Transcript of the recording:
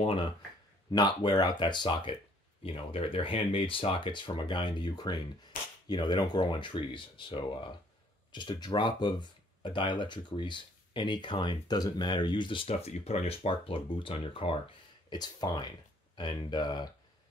Want to not wear out that socket. You know, they're handmade sockets from a guy in the Ukraine. You know, they don't grow on trees. So just a drop of a dielectric grease, any kind, doesn't matter. Use the stuff that you put on your spark plug boots on your car. It's fine. And